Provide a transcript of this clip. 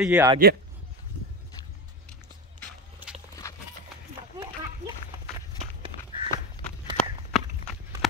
ये आ गया।